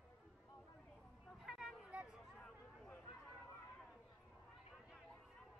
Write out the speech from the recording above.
我看到你的。